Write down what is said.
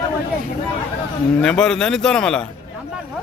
Number ఉందా నీతోనా మళ్ళా?